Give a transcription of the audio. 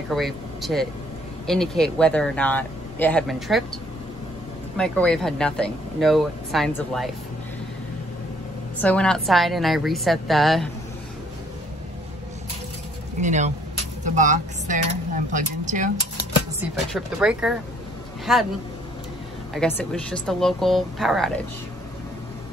Microwave to indicate whether or not it had been tripped. Microwave had nothing, no signs of life. So I went outside and I reset the box there I'm plugged into to see if I tripped the breaker. Hadn't. I guess it was just a local power outage.